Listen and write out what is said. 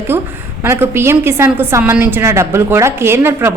మనకు పిఎం కిసాన్కు సంబంధించిన డబ్బులు కూడా కేంద్ర ప్రభుత్వం.